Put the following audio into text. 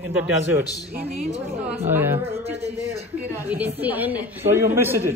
In the deserts. Oh yeah. We didn't see any. So you missed it.